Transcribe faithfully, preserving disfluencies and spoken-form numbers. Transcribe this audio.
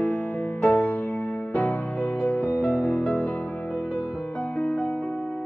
(no speech)